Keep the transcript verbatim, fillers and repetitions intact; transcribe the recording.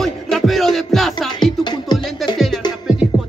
Rapero de plaza y tu punto lente eres rapero.